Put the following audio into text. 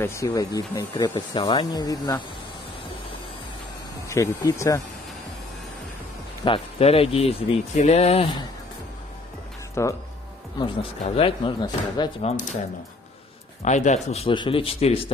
Красиво видно, и крепость Алания видно. Черепица. Так, дорогие зрители, что нужно сказать? Нужно сказать вам цену. Айдат услышали, 400.